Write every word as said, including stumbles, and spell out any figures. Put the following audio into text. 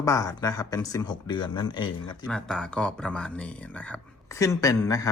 บาทนะครับ เป็นซิม หก เดือนนั่นเองนะที่หน้าตาก็ประมาณนี้นะครับ ขึ้นเป็นนะครับ